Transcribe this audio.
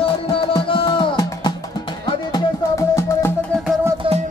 लागा. आदित्य साबळे पर्यंतचे सर्व.